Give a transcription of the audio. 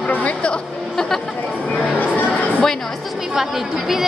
Prometo. Bueno, esto es muy fácil. Tú pides.